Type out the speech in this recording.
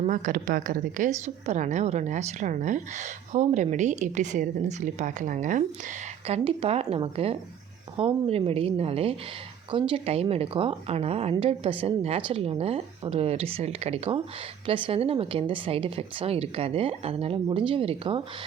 கருப்பாக்கிறதுக்கு சூப்பரான ஒரு நேச்சுரலான ஹோம் ரெமெடி எப்படி செய்கிறதுன்னு சொல்லி பார்க்கலாங்க. கண்டிப்பாக நமக்கு ஹோம் ரெமெடினாலே கொஞ்சம் டைம் எடுக்கும். ஆனால் 100% நேச்சுரலான ஒரு ரிசல்ட் கிடைக்கும். ப்ளஸ் வந்து நமக்கு எந்த சைடு எஃபெக்ட்ஸும் இருக்காது. அதனால் முடிஞ்ச வரைக்கும்.